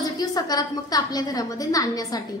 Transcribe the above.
Positive सकारात्मकता आपल्या घरामध्ये आणण्यासाठी.